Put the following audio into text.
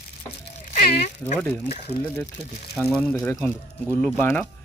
ରୁହ ଟିକେ, ମୁଁ ଖୋଲିଲେ ଦେଖେ ଟିକେ ସାଙ୍ଗମାନଙ୍କୁ। ଦେଖନ୍ତୁ ଗୁଲୁ ବାଣ।